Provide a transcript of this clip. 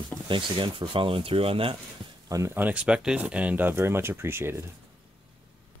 Thanks again for following through on that. Unexpected and very much appreciated.